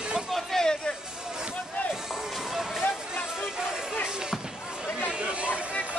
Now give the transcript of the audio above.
What gonna tell you that?